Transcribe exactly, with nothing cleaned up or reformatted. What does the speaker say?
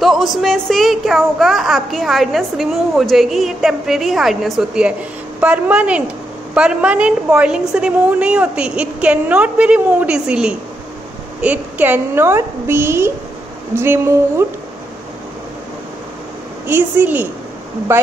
तो उसमें से क्या होगा, आपकी हार्डनेस रिमूव हो जाएगी। ये टेम्परेरी हार्डनेस होती है। Permanent permanent boiling से रिमूव नहीं होती। It can not be removed easily, it can not be removed easily by.